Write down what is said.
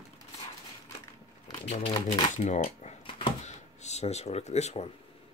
Another one here it's not. So let's have a look at this one.